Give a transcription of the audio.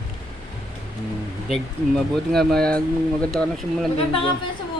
Mabuti nga, maganda ka na simulan. Maganda nga pala sa.